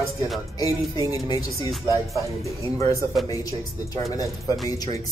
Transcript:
Question on anything in matrices, like finding the inverse of a matrix, determinant of a matrix.